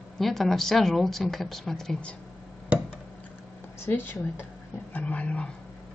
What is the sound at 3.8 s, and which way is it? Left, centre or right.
A woman's voice, left.